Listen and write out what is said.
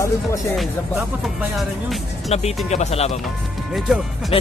Sabi po kasi, dapat huwag bayaran yun. Nabitin ka ba sa laban mo? Medyo.